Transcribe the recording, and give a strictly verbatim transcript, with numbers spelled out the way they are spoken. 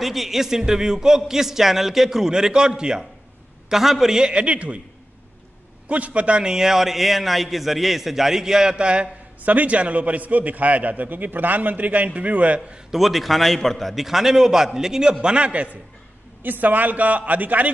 कि इस इंटरव्यू को किस चैनल के क्रू ने रिकॉर्ड किया, कहां पर यह एडिट हुई, कुछ पता नहीं है। और A N I के जरिए इसे जारी किया जाता है, सभी चैनलों पर इसको दिखाया जाता है, क्योंकि प्रधानमंत्री का इंटरव्यू है तो वो दिखाना ही पड़ता है। दिखाने में वो बात नहीं, लेकिन ये बना कैसे, इस सवाल का आधिकारिक।